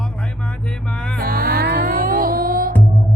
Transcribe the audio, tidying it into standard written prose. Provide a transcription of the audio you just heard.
องไหลมาเทมา สาธุ